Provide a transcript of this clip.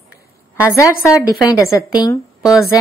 Hazards are defined as a thing, person,